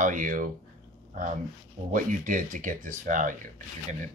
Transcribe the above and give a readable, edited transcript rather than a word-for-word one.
Value, or what you did to get this value, because you're going to